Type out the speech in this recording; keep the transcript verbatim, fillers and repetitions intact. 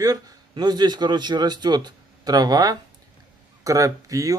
Ну, здесь, короче, растет трава, крапива.